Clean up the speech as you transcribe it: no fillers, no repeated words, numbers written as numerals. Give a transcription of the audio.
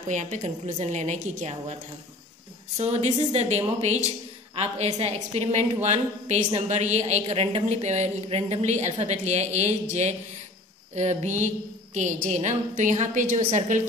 आपको यहाँ पे कंक्लूजन लेना है कि क्या हुआ था। So this is the demo page. आप ऐसा experiment 1 page number, ये एक रेंडमली अल्फ़ाबेट लिया है A J B K J ना। तो यहाँ पे जो सर्कल।